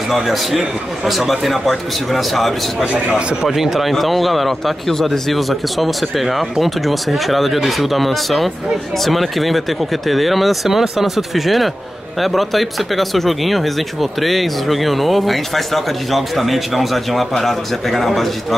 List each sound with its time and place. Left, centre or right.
0.1 s speech: centre
3.1 s speech: right
3.4 s speech: centre